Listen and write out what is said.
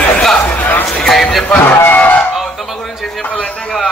ఇక ఏం చెప్పాలి మా వద్దమ్మ గురించి ఏం చెప్పాలంటే ఇక.